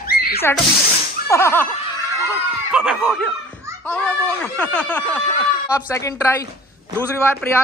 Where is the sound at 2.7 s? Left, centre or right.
Centre.